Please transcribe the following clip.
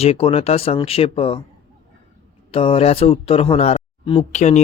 कोणता संक्षेप? तर याचं उत्तर होणार मुख्य.